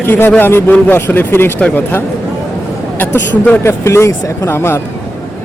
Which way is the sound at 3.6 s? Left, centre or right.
Left.